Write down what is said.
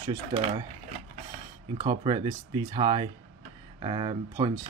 Just incorporate these high points.